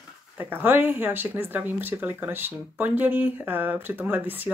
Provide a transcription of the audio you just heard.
Tak ahoj, já všechny zdravím při velikonočním pondělí, při tomhle vysílání.